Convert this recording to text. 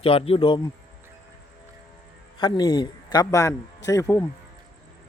จอดอยู่โดม คันนี้กลับบ้านชัยภูมิ